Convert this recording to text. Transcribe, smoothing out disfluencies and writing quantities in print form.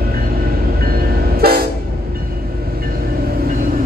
(no speech)